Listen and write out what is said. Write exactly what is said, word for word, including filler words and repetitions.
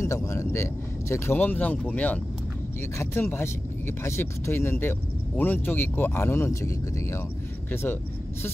다고 하는데 제 경험상 보면 이게 같은 밭이, 이게 밭이 붙어 있는데 오는 쪽이 있고 안 오는 쪽이 있거든요. 그래서.